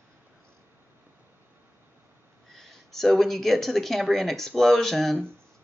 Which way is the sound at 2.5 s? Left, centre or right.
Centre.